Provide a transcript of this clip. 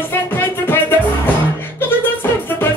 Stop fight fi fight them.